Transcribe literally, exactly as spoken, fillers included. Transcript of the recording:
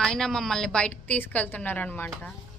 ఆయన మమ్మల్ని బయటకు తీసుకెళ్తున్నారు అనమాట.